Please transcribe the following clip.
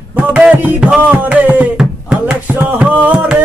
ভবেরি ঘরে আলেক শহরে।